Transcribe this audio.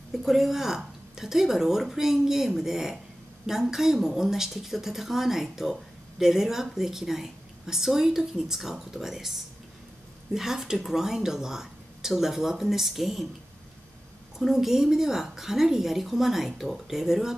で、これは例えばロールプレイングゲームで何回も同じ敵と戦わないとレベルアップできない、そういう時に使う言葉です。You have to grind a lot to level up in this game. このゲームではかなりやり込まないとレベルアッ